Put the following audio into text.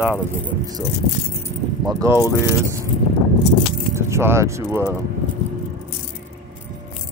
Away. So my goal is to try to